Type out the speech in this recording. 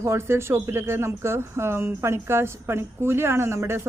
Wholesale ഷോപ്പിലൊക്കെ നമുക്ക് പണിക്കൂലിയാണ് നമ്മുടെ.